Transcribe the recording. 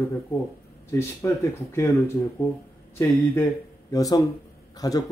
졸업했고 제18대 국회의원을 지냈고 제2대 여성가족부.